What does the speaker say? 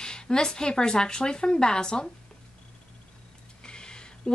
And this paper is actually from Bazzil.